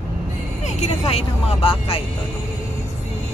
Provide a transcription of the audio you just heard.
Ay, kinakain ng mga baka ito, no?